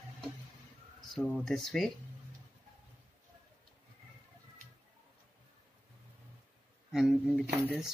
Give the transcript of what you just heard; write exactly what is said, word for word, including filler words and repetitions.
So this way, and in between this.